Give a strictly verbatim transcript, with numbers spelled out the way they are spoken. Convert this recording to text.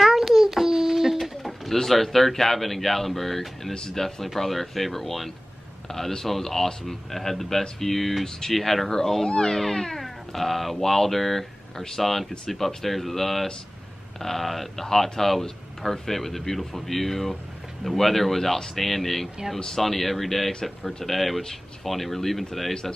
So this is our third cabin in Gatlinburg, and this is definitely probably our favorite one. Uh, this one was awesome. It had the best views. She had her own room. Uh, Wilder, our son, could sleep upstairs with us. Uh, the hot tub was perfect with a beautiful view. The weather was outstanding. Yep. It was sunny every day except for today, which is funny. We're leaving today, so that's